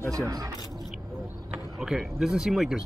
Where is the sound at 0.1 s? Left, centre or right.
Right.